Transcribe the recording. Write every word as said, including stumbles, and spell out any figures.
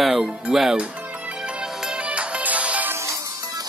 Wow, wow.